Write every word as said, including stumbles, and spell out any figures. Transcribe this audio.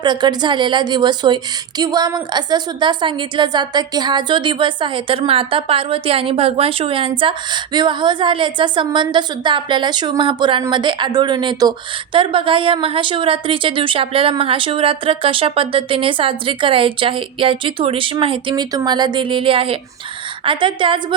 प्रकट झालेला दिवस होय. किंवा मग असं सुद्धा सांगितलं जातं की हा जो दिवस आहे तर माता पार्वती आणि भगवान शिव यांचा विवाह झाल्याचा संबंधसुद्धा आपल्याला शिवमहापुराणमध्ये आढळून येतो. तर बघा, या महाशिवरात्रीच्या दिवशी आपल्याला महाशिवरात्र कशा पद्धतीने साजरी करायची आहे याची थोडीशी माहिती मी तुम्हाला दिलेली आहे. आता त्याचबरोबर.